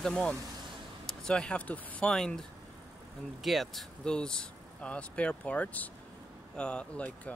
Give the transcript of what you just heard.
Them on. So I have to find and get those spare parts, like